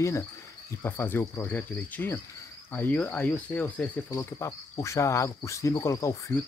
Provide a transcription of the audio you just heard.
E para fazer o projeto direitinho, aí você falou que é para puxar a água por cima, colocar o filtro.